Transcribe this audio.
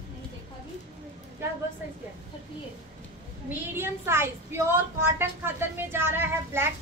नहीं देखा अभी। क्या बस साइज क्या है? 38। Medium size, pure cotton खद्दर में जा रहा है, ब्लैक।